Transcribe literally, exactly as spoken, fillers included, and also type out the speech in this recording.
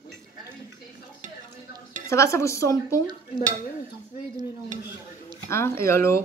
Ça va, ça vous sent bon? Bah oui, mais t'en fais des mélanges. Hein? Et alors?